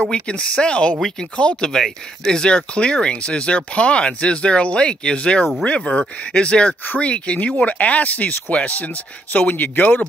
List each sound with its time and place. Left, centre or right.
0.1 s speech: centre; by 10.0 s left